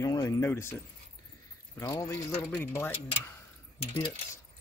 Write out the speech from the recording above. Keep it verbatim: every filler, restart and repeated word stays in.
You don't really notice it. But all these little bitty black bits.